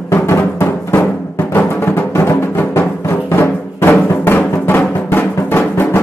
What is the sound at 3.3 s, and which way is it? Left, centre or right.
Music, left.